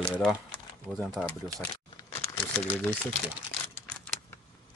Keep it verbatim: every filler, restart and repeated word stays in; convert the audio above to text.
Galera, ó, vou tentar abrir o saquinho. O segredo é esse aqui, ó.